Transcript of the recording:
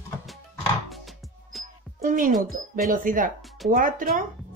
Un minuto, velocidad 4.